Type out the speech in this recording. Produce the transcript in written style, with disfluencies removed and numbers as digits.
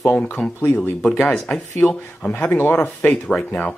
Phone completely. But guys, I feel I'm having a lot of faith right now.